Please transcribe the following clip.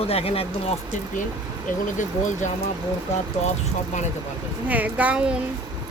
দেখেন একদম অস্থির প্রিন্ট, এগুলো দিয়ে গোল জামা, বোরকা, টপ সব বানাতে পারবেন। হ্যাঁ, গাউন।